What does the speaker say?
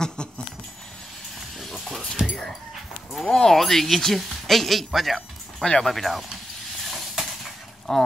A little closer here. Oh, did it get you? Hey, hey, watch out. Watch out, puppy dog.